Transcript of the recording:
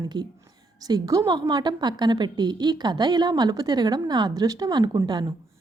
సిగ్గు మొహమాటం పక్కన పెట్టి ఈ కథ ఇలా మలుపు తిరగడం నా అదృష్టం అనుకుంటాను.